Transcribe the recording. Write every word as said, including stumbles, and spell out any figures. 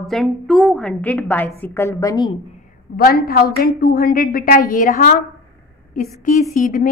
Two hundred bicycle बनी। One thousand two hundred बेटा ये रहा, इसकी सीध में।